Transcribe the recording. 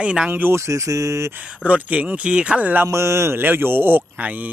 นั่งอยู่ซื่อๆ รถเก๋งขี่คันละเมอแล้วโยกให้